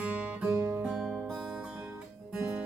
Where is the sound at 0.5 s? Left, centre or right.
Right.